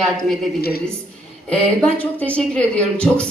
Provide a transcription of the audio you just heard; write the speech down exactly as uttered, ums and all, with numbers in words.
Yardım edebiliriz. Ee, ben çok teşekkür ediyorum. Çok.